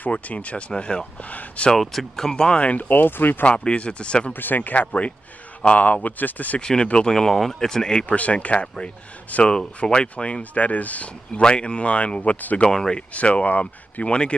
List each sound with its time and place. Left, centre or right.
0.1 s speech: left
1.8 s speech: centre
2.5 s speech: left
3.4 s speech: left
4.3 s speech: left
5.6 s speech: left
6.6 s speech: left
8.1 s speech: left
11.4 s speech: left
12.6 s speech: centre
13.1 s speech: left
14.0 s speech: left